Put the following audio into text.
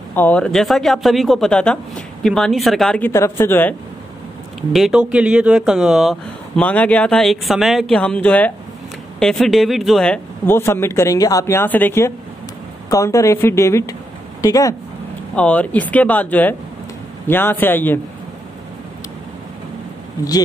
और जैसा कि आप सभी को पता था कि माननीय सरकार की तरफ से जो है डेटों के लिए जो है मांगा गया था एक समय कि हम जो है एफिडेविट जो है वो सबमिट करेंगे। आप यहाँ से देखिए काउंटर एफिडेविट, ठीक है। और इसके बाद जो है यहाँ से आइए, ये।